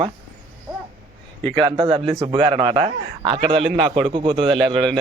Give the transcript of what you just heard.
ఇక్కడ అంతా చల్లింది సుబ్బుగారు అనమాట. అక్కడ తల్లింది నా కొడుకు కూతురు తల్లారు చూడండి.